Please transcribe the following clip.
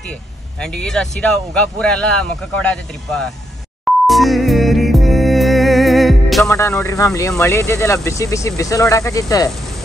And ಈಗ ಸೀದಾ ಉಗಾಪುರ ಎಲ್ಲ ಮುಖಕ್ಕೆ ಹೊಡಾತೈತ್ರಿಪ್ಪ. ಮಟ ನೋಡ್ರಿ ಫ್ಯಾಮ್ಲಿ, ಮಳಿ ಇದ್ದಿದ್ದಿಲ್ಲ, ಬಿಸಿ ಬಿಸಿ ಬಿಸಿಲು ಹೊಡಾಕತ್ತಿತ್ತ.